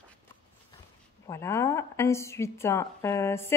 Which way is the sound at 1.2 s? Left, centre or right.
Centre.